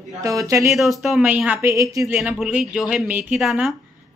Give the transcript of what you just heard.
तो चलिए दोस्तों, मैं यहाँ पे एक चीज़ लेना भूल गई, जो है मेथी दाना।